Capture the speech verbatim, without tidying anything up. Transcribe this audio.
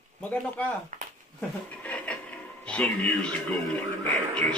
Magano ka? Some years ago, I just